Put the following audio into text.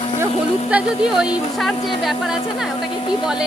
হলুদটা যদি ওই সার যে ব্যাপার আছে না, ওটাকে কি বলে?